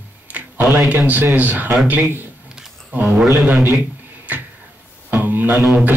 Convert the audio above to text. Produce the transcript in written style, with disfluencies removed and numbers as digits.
All I can say is heartily ಒಳ್ಳೇದಾಗ್ಲಿ. ನಾನು.